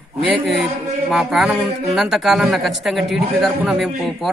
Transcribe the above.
మా ప్రాణం ఉన్నంత కాలాన్న ఖచ్చితంగా టీడీపీ తరఫున మేము.